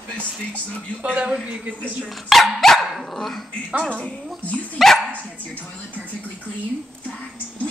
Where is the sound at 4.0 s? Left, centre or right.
Left.